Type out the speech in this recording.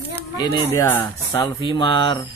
Ini dia Salvimar